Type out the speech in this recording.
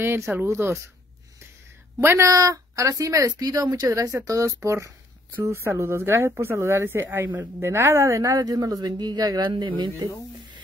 Saludos. Bueno, ahora sí me despido. Muchas gracias a todos por sus saludos. Gracias por saludar ese Aimer. De nada, de nada. Dios me los bendiga grandemente.